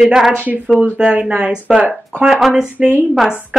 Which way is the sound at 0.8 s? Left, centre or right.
Right.